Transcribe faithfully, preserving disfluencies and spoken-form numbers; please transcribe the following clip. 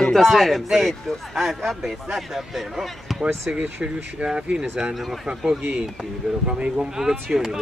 Sempre. Detto, ah, vabbè, sta bene, però. Può essere che ci riuscirà alla fine, se andiamo a fare pochi intimi, però famo le convocazioni.